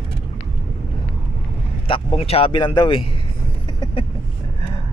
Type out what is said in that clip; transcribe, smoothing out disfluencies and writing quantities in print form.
Takbong chubby lang daw eh.